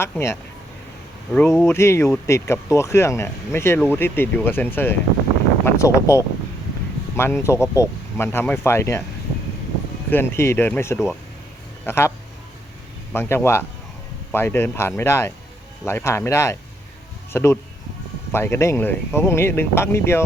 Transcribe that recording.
กเนี่ย รูที่อยู่ติดกับตัวเครื่องเนี่ยไม่ใช่รูที่ติดอยู่กับเซ็นเซอร์เนี่ย มันสกปรก มันสกปรกมันทำให้ไฟเนี่ย เคลื่อนที่เดินไม่สะดวก นะครับ บางจังหวะ ไฟเดินผ่านไม่ได้ ไหลผ่านไม่ได้ สะดุด ไฟกระเด้งเลย เพราะพวกนี้ดึงปลั๊กนิดเดียว